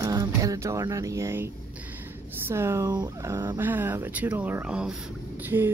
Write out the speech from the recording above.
At $1.98. So I have a $2 off two.